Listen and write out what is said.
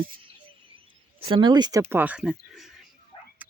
Саме листя пахне.